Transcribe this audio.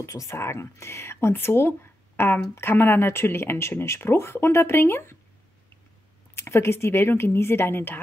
Sozusagen. Und so kann man dann natürlich einen schönen Spruch unterbringen. Vergiss die Welt und genieße deinen Tag.